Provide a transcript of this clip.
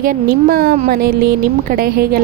ನಿಮ್ಮ ಮನೆಯಲ್ಲಿ ನಿಮ್ಮ ಕಡೆ ಹೇಗೆಲ್ಲ.